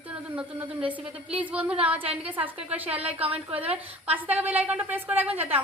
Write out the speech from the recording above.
নতুন নতুন নতুন রেসিপিতে প্লিজ বন্ধুরা আমার চ্যানেলটিকে সাবস্ক্রাইব করে share, like, comment করে দেবেন, পাশে থাকা বেল আইকনটা প্রেস করে রাখবেন যাতে।